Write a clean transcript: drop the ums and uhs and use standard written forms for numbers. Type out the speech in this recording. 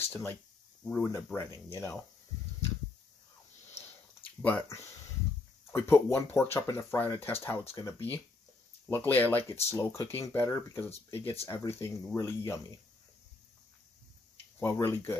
And like ruin the breading, you know. But we put one pork chop in the fryer to test how it's gonna be. Luckily, I like it slow cooking better because it gets everything really yummy. Well, really good.